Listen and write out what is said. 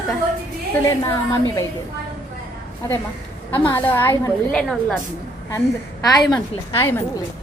ತುಲೆನ mummy ಬೈದು ಅದೇಮ್ಮ ಅಮ್ಮ hello ಆಯ್ ಮನ್ಪ್ಲೆ. ಅಂದ್ ಆಯ್ ಮನ್ಪ್ಲೆ, ಆಯ್ ಮನ್ಪ್ಲೆ.